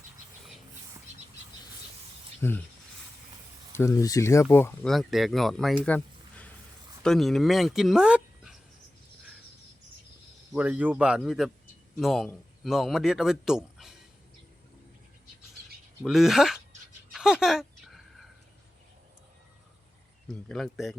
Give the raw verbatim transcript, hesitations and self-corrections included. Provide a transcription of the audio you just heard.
อืม ตัวนี้สิเหลือบ่กำลังแตกยอดใหม่คือกัน ตัวนี้นี่แมงกินหมด บ่ได้อยู่บ้านมีแต่น้องน้องมาเด็ดเอาไปต้ม บ่เหลือ นี่กำลังแตก